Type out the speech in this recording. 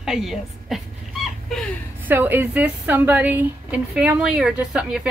Yes. So is this somebody in family or just something you found?